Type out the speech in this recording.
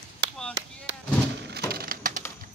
Fuck yeah.